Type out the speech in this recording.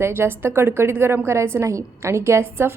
आहे. जास्त कडकडीत गरम करायचं नाही आणि गॅसचा